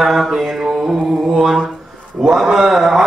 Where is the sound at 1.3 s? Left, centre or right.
Centre.